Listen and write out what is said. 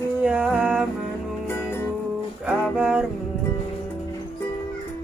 Menunggu kabarmu.